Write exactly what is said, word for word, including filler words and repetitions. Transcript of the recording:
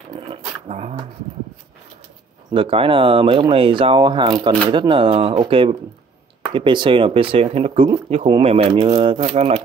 Đó. Được cái là mấy ông này giao hàng cần thì rất là ok. Cái pê xê là pê xê thấy nó cứng chứ không có mềm mềm như các, các loại.